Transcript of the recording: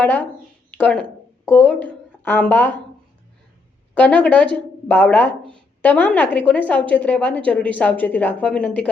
કણકોટ, આંબા, કનકડજ, બાવળા તમામ નાગરિકોને સાવચેત રહેવા અને જરૂરી સાવચેતી રાખવા વિનંતી.